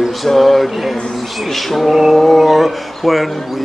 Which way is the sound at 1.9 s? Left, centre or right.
Centre.